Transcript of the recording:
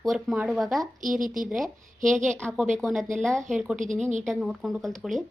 Work ಮಾಡುವಾಗ ಈ ರೀತಿ ಇದ್ದರೆ ಹೇಗೆ ಹಾಕೋಬೇಕು ಅನ್ನೋದನ್ನೆಲ್ಲ ಹೇಳ್ಕೊಟ್ಟಿದ್ದೀನಿ. ನೀಟಾಗಿ ನೋಡಿಕೊಂಡು ಕಲ್ತ್ಕೊಳ್ಳಿ.